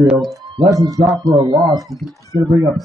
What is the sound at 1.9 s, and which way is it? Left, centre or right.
Speech, centre.